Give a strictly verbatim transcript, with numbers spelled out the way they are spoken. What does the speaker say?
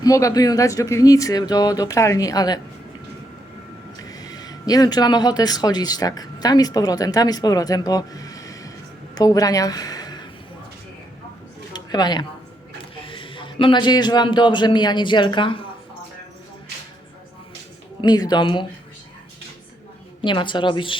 Mogłabym ją dać do piwnicy, do, do pralni, ale nie wiem, czy mam ochotę schodzić tak. Tam i z powrotem, tam i z powrotem, bo po ubrania chyba nie. Mam nadzieję, że Wam dobrze mija niedzielka. Mi w domu. Nie ma co robić.